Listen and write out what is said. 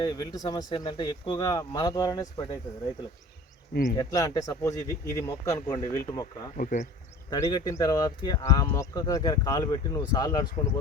Wilt సమస్య ఏంటంటే ఎక్కువగా మన ద్వారానే స్ప్రెడ్ అవుతుంది రైతులకు. ఎట్లా అంటే సపోజ్ ఇది మొక్క అనుకోండి, విల్ట్ మొక్క. ఓకే. తడిగట్టిన తర్వాతకి ఆ మొక్క దగ్గర కాలు పెట్టి నువ్వు సాలు నడుచుకుంటూ.